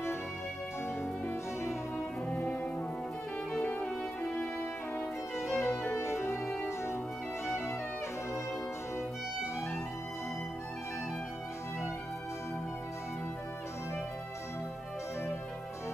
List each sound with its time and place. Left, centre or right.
1.2 s music: left
2.2 s music: left
5.5 s music: left
7.4 s music: left